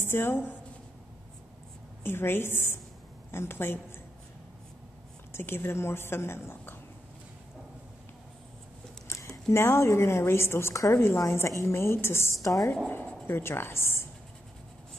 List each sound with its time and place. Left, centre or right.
0.0 s a woman's voice: left
2.0 s a woman's voice: left
5.3 s a woman's voice: left
9.0 s a sound: left
9.5 s a woman's voice: left
12.9 s speech: left